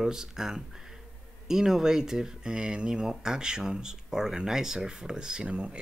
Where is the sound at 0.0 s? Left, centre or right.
Centre.